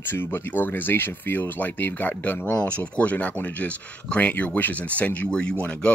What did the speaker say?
To, but the organization feels like they've got done wrong. So of course they're not going to just grant your wishes and send you where you want to go.